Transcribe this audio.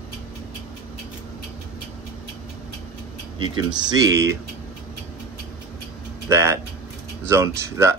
You can see that zone 2, that